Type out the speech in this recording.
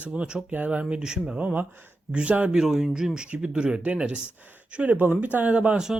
Buna çok yer vermeyi düşünmüyorum ama güzel bir oyuncuymuş gibi duruyor. Deneriz. Şöyle yapalım. Bir tane de Barcelona.